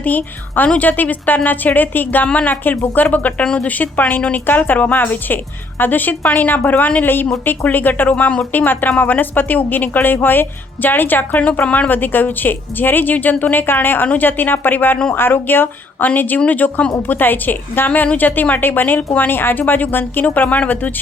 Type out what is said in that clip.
અનુજાતિ વિસ્તારના છેડેથી ગામમાં નાખેલ ભૂગર્ભ ગટરનું દૂષિત પાણીનો નિકાલ કરવામાં આવે છે. આ દૂષિત પાણીના ભરવાને લઈ મોટી ખુલ્લી ગટરોમાં મોટી માત્રામાં વનસ્પતિ ઉગી નીકળી હોય જાળી ઝાખળનું પ્રમાણ વધી ગયું છે. ઝેરી જીવજંતુને કારણે અનુજાતિના પરિવારનું આરોગ્ય અને જીવનું જોખમ ઊભું થાય છે. ગામે અનુજાતિ માટે બનેલ કૂવાની આજુબાજુ ગંદકીનું પ્રમાણ વધુ છે.